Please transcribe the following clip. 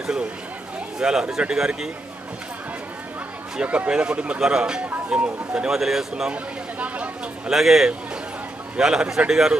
అధ్యక్షులు వేల హరీష్ రెడ్డి గారికి ఈ యొక్క పేద కుటుంబం ద్వారా మేము ధన్యవాదాలు తెలియజేస్తున్నాము. అలాగే వేల హరీష్ రెడ్డి గారు.